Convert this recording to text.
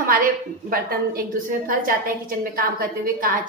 हमारे बर्तन एक दूसरे में फंस जाते हैं किचन में काम करते हुए, कांच।